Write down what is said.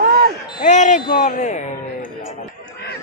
अरे गोल रे।